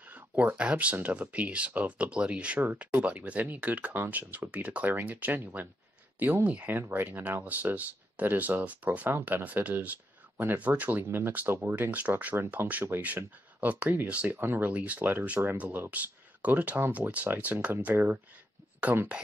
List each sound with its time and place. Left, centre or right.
0.1 s speech: right
6.7 s speech: right
14.3 s speech: right
14.7 s speech: right
17.9 s speech: right